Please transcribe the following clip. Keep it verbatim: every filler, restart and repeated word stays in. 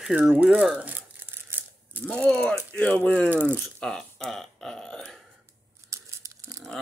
Here we are. More earrings. Ah, ah, ah.